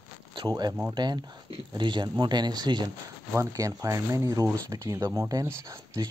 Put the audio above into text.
Through a mountainous region. One can find many roads between the mountains, which